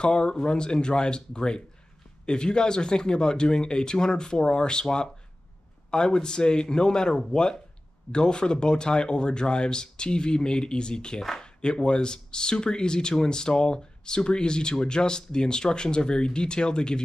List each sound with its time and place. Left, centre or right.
0.0 s speech: left